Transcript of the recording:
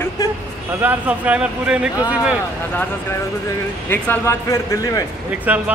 1000 subscriber पूरे होने की खुशी में। 1000 सब्सक्राइबर एक साल बाद फिर दिल्ली में। एक साल बाद।